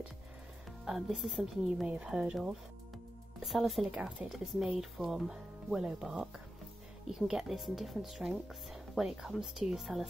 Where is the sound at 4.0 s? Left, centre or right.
Centre.